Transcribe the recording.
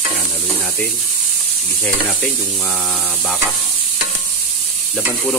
Ayan, haluin natin. Gisahin natin yung baka. Laman po ng